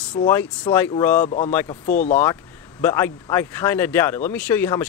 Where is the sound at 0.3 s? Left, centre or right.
Centre.